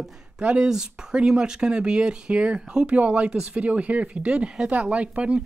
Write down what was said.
That is pretty much going to be it here. Hope you all liked this video here. If you did, hit that like button.